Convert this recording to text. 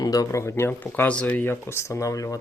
Доброго дня! Показую, як встановлювати.